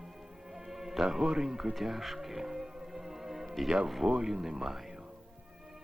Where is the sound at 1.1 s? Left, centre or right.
Centre.